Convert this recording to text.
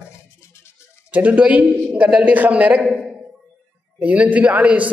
Te du doy nga dal di xam ne rek yonent bi alayhi.